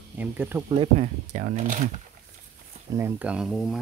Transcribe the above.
Em kết thúc clip ha, chào anh em ha. Anh em cần mua máy.